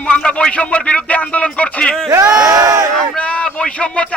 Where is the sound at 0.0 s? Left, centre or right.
Left.